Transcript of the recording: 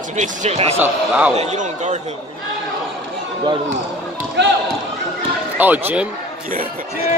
To make sure That's a foul. that you don't guard him. Guard who? Oh, Jim? Yeah.